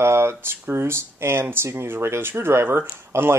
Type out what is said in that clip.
screws, and so you can use a regular screwdriver, unlike